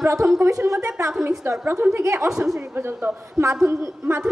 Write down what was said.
প্রথম কমিশন মধ্যে প্রাথমিক স্তর, প্রথম থেকে অষ্টম শ্রেণী পর্যন্ত, মাধ্যমিক।